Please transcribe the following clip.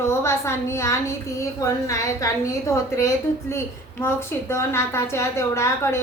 रोबासांनी आणि ती वननायकांनी धोतरे धुतली. मग सिद्धनाथाच्या देवळाकडे.